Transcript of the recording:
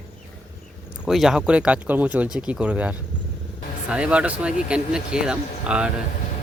ওই যা হোক করে কাজকর্ম চলছে, কী করবে আর। 12:30টার সময় কি ক্যান্টিনে খেয়ে এলাম। আর